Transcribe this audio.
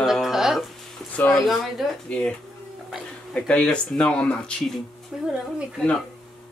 The cup. So you want me to do it? Yeah. Like that, you guys know I'm not cheating. Wait, hold on. Let me No.